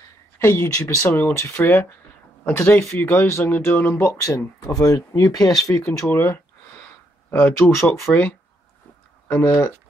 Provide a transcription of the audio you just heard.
Hey YouTube, it's Sammy123 here, and today for you guys I'm going to do an unboxing of a new PS3 controller, DualShock 3, and a